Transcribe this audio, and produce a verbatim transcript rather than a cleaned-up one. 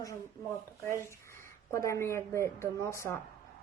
Może mogą to kojarzyć. Wkładamy jakby do nosa.